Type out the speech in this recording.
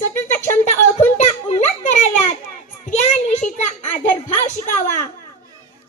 स्वतःच्या क्षमता ओळखून त्या उन्नत कराव्यात. स्त्रियांविषयीचा आदरभाव शिकावा.